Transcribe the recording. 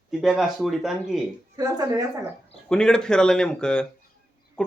ती बॅग अशी उडीत आणखी. फिरायला चाललोय या चला. कुणीकडे फिरायला नेमकं?